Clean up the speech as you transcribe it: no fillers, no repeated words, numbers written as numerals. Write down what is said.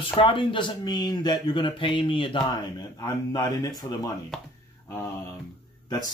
Subscribing doesn't mean that you're going to pay me a dime. I'm not in it for the money. That's